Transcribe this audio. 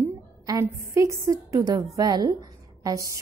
And fix it to the well as